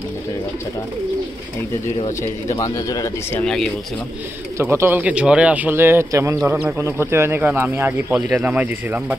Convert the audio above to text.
বাচ্চাটা এই যে দুইটা বাচ্চা, এই দিকটা বাঞ্জা জোড়াটা দিছি, আমি আগেই বলছিলাম। তো গতকালকে ঝড়ে আসলে তেমন ধরনের কোনো ক্ষতি হয়নি, কারণ আমি আগে পলিটা নামাই দিছিলাম। বাট